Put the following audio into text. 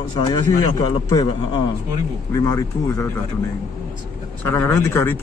Saya sih agak lebih, Pak. 10.000. 5.000 saya udah tuning. Kadang-kadang 3.000.